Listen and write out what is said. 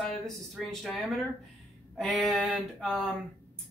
Side of this is 3-inch diameter, and